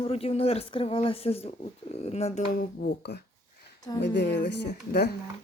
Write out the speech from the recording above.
Вроді вона розкривалася на два бока. Ми Та ні, ні, дивилися, да? нормально.